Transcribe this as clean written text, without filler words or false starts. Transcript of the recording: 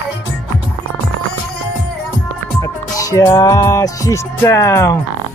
अच्छा सिस्टम।